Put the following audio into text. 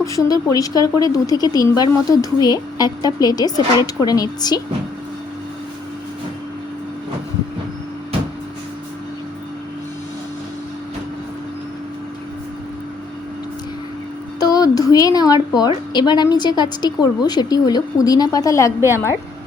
খুব সুন্দর পরিষ্কার করে 2 থেকে 3 বার মতো ধুয়ে একটা প্লেটে সেপারেট করে নিচ্ছি। তো ধুয়ে নেওয়ার পর এবার আমি যে কাজটি করব সেটি হলো পুদিনা পাতা লাগবে আমার।